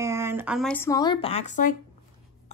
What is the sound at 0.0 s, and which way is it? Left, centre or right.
A woman's voice, centre.